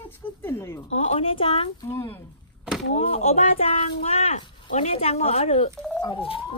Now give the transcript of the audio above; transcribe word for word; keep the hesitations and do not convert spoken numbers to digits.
作ってんのよ。อ๋อโอเนจัง うん。おおばあちゃんはお姉ちゃんもある。ある。